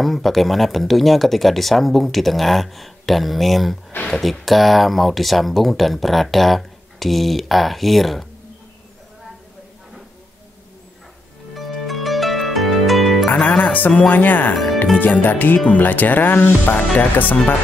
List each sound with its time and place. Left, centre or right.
0.0 s speech: centre
11.5 s harp: centre
13.6 s speech: left
14.5 s speech: centre
15.0 s speech: left